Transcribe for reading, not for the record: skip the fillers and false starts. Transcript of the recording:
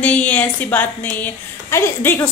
नहीं है, ऐसी बात नहीं है। अरे देखो।